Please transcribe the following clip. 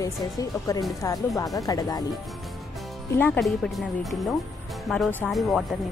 వేసేసి ఒక 2 సార్లు బాగా కడగాలి. ఇలా కడిగి పెట్టిన వీటిల్లో మరోసారి వాటర్ని